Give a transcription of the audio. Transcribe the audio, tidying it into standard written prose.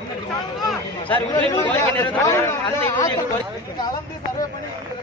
Sir, உள்ள கோரிக்கை நிறைவேற்ற அந்த இது. கலந்து சர்வே பண்ணி.